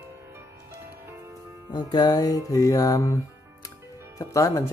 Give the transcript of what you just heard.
Ok, thì sắp tới mình.